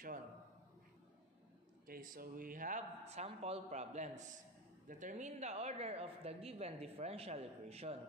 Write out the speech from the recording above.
Okay, so we have sample problems. Determine the order of the given differential equation.